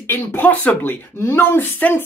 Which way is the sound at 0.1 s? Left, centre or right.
Left.